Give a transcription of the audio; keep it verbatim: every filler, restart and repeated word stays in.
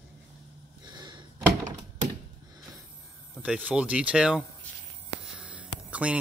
With a full detail cleaning.